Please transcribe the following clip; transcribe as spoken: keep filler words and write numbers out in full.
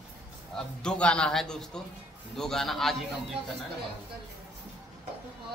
अब दो गाना है दोस्तों, दो गाना आज ही कंप्लीट करना है ना बाबू।